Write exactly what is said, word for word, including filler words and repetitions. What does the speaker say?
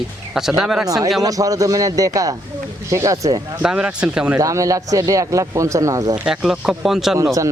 আচ্ছা, দামে রাখছেন কেমন? সরজমিনে দেখা, ঠিক আছে। দামে রাখছেন কেমন এটা? দামে লাগছে এটা এক লাখ পঞ্চান্ন হাজার। এক লক্ষ পঞ্চান্ন। পঞ্চান্ন।